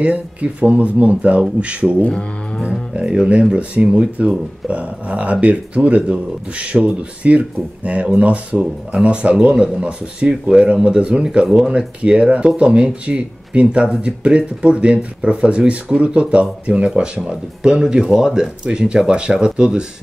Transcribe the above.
Que fomos montar o show. Né? Eu lembro assim muito a abertura do show do circo, né? A nossa lona do nosso circo era uma das únicas lonas que era totalmente pintado de preto por dentro para fazer o escuro total. Tem um negócio chamado pano de roda, a gente abaixava todos.